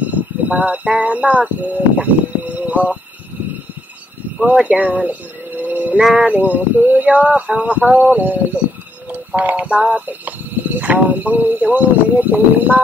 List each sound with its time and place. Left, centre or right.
0.1 s a sound: right
0.9 s speech: right
4.6 s speech: right
5.6 s music: right
6.1 s speech: right